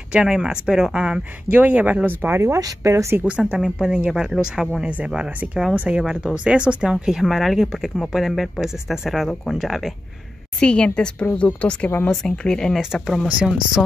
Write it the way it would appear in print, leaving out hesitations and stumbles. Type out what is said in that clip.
Ya no hay más, pero yo voy a llevar los body wash, pero si gustan también pueden llevar los jabones de barra. Así que vamos a llevar dos de esos. Tengo que llamar a alguien porque, como pueden ver, pues está cerrado con llave. Siguientes productos que vamos a incluir en esta promoción son